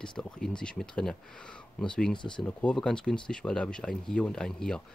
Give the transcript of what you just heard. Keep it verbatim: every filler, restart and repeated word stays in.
Ist da auch in sich mit drinne. Und deswegen ist das in der Kurve ganz günstig, weil da habe ich einen hier und einen hier.